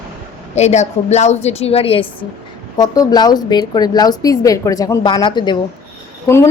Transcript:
এই দেখো ব্লাউজ জেঠির বাড়ি এসেছি, কত ব্লাউজ বের করে, ব্লাউজ পিস বের করেছে, এখন বানাতে দেবো। কোনগুলো?